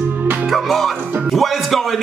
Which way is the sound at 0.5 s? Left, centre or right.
Centre.